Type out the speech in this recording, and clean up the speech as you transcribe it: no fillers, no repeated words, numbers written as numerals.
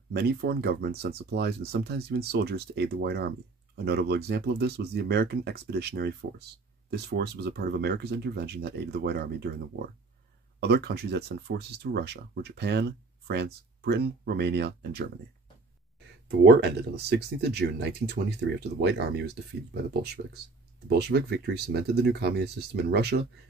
Many foreign governments sent supplies and sometimes even soldiers to aid the White Army. A notable example of this was the American Expeditionary Force. This force was a part of America's intervention that aided the White Army during the war. Other countries that sent forces to Russia were Japan, France, Britain, Romania, and Germany. The war ended on the 16th of June 1923 after the White Army was defeated by the Bolsheviks. The Bolshevik victory cemented the new communist system in Russia.